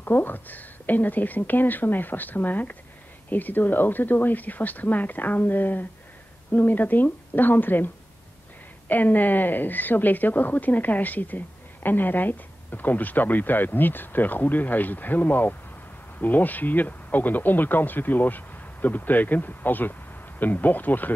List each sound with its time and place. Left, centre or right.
0.0 s a woman's voice: left